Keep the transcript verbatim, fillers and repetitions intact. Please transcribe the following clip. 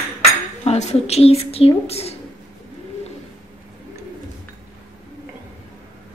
Also cheese cubes.